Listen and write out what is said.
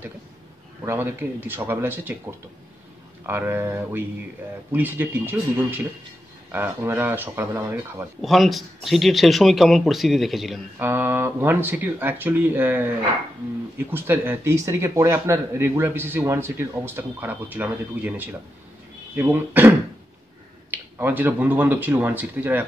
থেকে ওরা আমাদেরকে সকালবেলা এসে চেক করতো। আর ওই পুলিশের যে টিম ছিল, দুজন ছিল, ওনারা সকালবেলা আমাদেরকে খাবার। উহান সিটির সেই সময় কেমন পরিস্থিতি দেখেছিলেন? উহান সিটির অ্যাকচুয়ালি 21 তারিখ, 23 তারিখের পরে আপনার রেগুলার বেসিসে উহান সিটির অবস্থা খুব খারাপ হচ্ছিলো, আমরা যেটুকু জেনেছিলাম। এবং আমার যেটা বন্ধুবান্ধব ছিল উহান সিটিতে, যারা।